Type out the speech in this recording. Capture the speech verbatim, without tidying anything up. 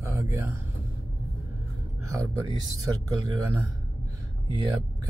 आ गया harbour east circle जो है ना, ये आप।